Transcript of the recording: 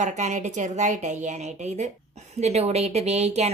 വറക്കാനായിട്ട് ചെറുതായിട്ട് അരിയാനായിട്ട് ഇത് ഇതിന്റെ കൂടെ ഇട്ട് വേവിക്കാൻ.